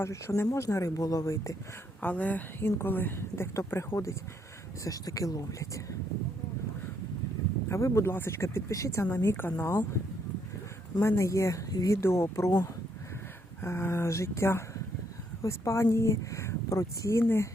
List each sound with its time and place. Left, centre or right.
0.0 s speech: left
2.0 s a woman's voice: left
4.8 s speech: left
7.7 s speech: left
9.1 s speech: left
11.0 s speech: left
11.7 s speech: left
11.9 s speech: left
13.6 s speech: left